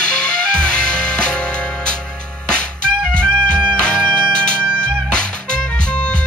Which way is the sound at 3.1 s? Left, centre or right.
Centre.